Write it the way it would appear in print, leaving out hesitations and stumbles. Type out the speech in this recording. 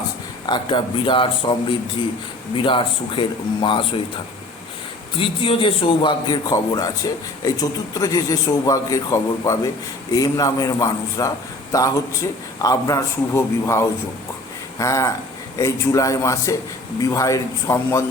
একটা বিরাট সমৃদ্ধি, বিরাট সুখের মাস হয়ে থাকবে। তৃতীয় যে সৌভাগ্যের খবর আছে, এই চতুর্থ যে সৌভাগ্যের খবর পাবে এম নামের মানুষরা, তা হচ্ছে আপনার শুভ বিবাহ যোগ। হ্যাঁ, এই জুলাই মাসে বিবাহের সম্বন্ধ।